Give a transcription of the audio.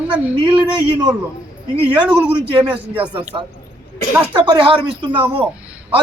నీళ్ళనే ఈనోళ్ళు ఇంక ఏనుగుల గురించి ఏమేసం చేస్తారు సార్? నష్టపరిహారం ఇస్తున్నాము.